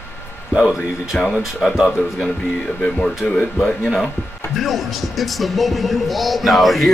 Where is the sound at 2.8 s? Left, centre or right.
Centre.